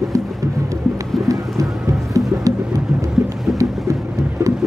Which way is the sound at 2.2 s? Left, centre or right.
Right.